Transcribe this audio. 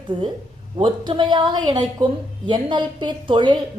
ஒற்றுமையாக இணைக்கும் NLP தொழில்.